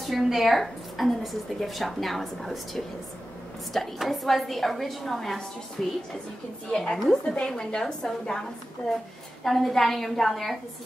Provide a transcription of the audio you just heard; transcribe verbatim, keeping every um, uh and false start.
Room there, and then this is the gift shop now as opposed to his study. This was the original master suite. As you can see, it echoes the bay window, so down the down in the dining room down there, this is